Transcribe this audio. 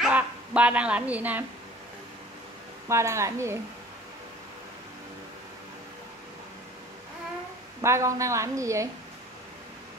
Ba đang làm gì Nam? Ba đang làm gì vậy? Ba con đang làm gì vậy?